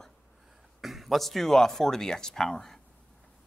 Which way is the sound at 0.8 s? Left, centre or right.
Centre.